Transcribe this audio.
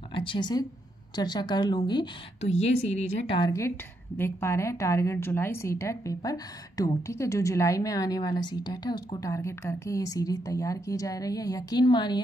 अच्छे से चर्चा कर लूँगी। तो ये सीरीज है टारगेट, देख पा रहे हैं, टारगेट जुलाई CTET paper 2, ठीक है। जो जुलाई में आने वाला CTET है उसको टारगेट करके ये सीरीज तैयार की जा रही है। यकीन मानिए।